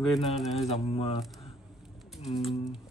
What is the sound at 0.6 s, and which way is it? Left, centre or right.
Speech, centre.